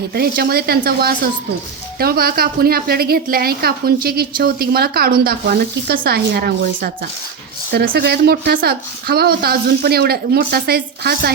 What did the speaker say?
तर ह्याच्यामध्ये त्यांचा वास असतो. त्यामुळे बघा, काकूनी आपल्याकडे घेतलाय आणि काकूंची एक इच्छा होती की मला काढून दाखवा नक्की कसा आहे ह्या रांगोळी साचा. तर सगळ्यात मोठा हवा होता अजून, पण एवढ्या मोठा साईज हाच आहे.